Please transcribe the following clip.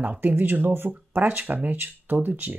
Tem vídeo novo praticamente todo dia.